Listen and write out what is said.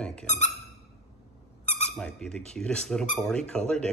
Thinking this might be the cutest little Particolor